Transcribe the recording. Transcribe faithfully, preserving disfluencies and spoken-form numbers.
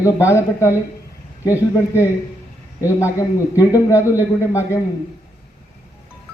ఏదో బాధ పెట్టాలి, కేసులు పెడితే ఏదో మాకేం కిరీటం రాదు, లేకుంటే మాకేం.